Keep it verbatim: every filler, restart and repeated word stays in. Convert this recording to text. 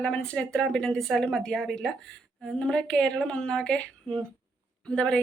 മനസ്സിനെ എത്ര അഭിനന്ദിച്ചാലും മതിയാവില്ല. നമ്മുടെ കേരളം ഒന്നാകെ എന്താ പറയുക.